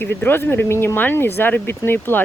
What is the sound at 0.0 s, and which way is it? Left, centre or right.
Speech, left.